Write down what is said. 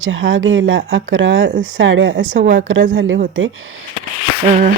चहा घ्यायला 11, 11:15 झाले होते.